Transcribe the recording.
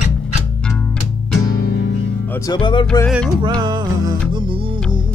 I tell by the ring around the moon.